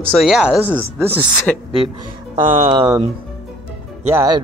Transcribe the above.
So yeah, this is sick, dude. Yeah, I